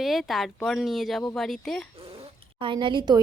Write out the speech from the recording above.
তারপর নিয়ে যাব বাড়িতে। ফাইনালি।